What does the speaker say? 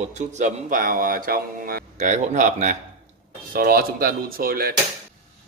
Một chút giấm vào trong cái hỗn hợp này. Sau đó chúng ta đun sôi lên.